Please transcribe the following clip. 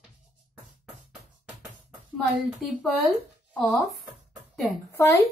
multiple of 10. Fine.